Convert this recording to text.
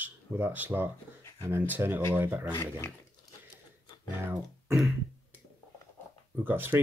with that slot and then turn it all the way back round again. Now we've got three